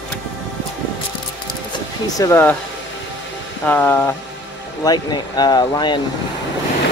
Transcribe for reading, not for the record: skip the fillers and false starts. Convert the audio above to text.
It's a piece of a lion.